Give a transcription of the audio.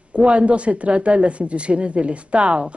Cuando se trata de las instituciones del Estado.